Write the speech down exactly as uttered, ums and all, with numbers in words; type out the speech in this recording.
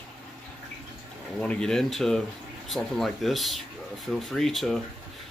want to get into something like this, uh, feel free to.